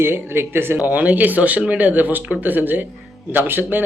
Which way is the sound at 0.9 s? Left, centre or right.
Right.